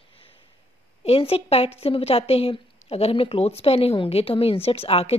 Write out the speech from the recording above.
Insect bite से हमें बचाते हैं। अगर हमने क्लोथ्स पहने होंगे तो हमें इंसेक्ट्स आके।